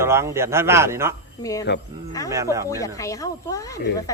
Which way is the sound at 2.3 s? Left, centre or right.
Centre.